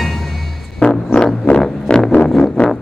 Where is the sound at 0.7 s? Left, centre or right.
Left.